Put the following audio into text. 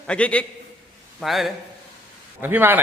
ไอ้กิ๊กกิ๊ก มาเลย ไหนพี่มาไหน